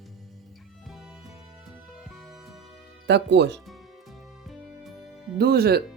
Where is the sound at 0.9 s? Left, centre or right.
Centre.